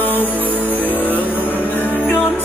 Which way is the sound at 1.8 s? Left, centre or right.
Left.